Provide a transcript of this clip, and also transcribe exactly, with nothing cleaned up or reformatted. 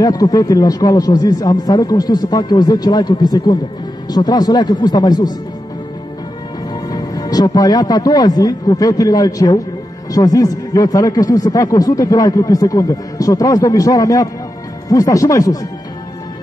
Cu fetele la școală și-au zis, am să arăt cum știu să fac eu zece like-uri pe secundă. Și-o tras o leacă fusta mai sus. Și-o pariat a doua zi cu fetele la liceu și-o zis, eu îți arăt că știu să fac o sută de like-uri pe secundă. Și-o tras domnișoara mea fusta și mai sus.